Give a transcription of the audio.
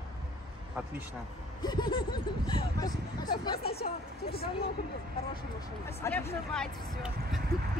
Отлично. Такой сначала, что-то говно купил. Хорошая машина. Пошли обмывать все.